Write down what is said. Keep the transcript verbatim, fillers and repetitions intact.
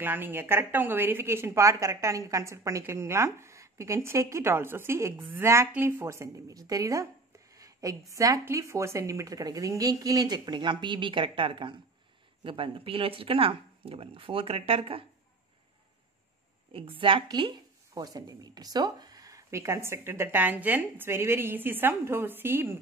நீங்கள் கரெக்டாக உங்கள் வெரிஃபிகேஷன் பார்ட் கரெக்டாக நீங்கள் கன்ஸ்ட்ரக்ட் பண்ணிக்கிறீங்களா? You can check it also. See, exactly four centimeter தெரியுதா? Exactly four centimetre கிடைக்குது. இங்கேயும் கீழே செக் பண்ணிக்கலாம், பிபி கரெக்டாக இருக்கான்னு. இங்கே பாருங்கள், பியில் வச்சிருக்கேனா? இங்கே பாருங்கள், ஃபோர் கரெக்டாக இருக்கா? Exactly four centimeter. So we constructed the tangent. It's very very easy sum. So see.